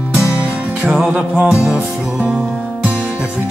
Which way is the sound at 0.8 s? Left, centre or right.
Centre.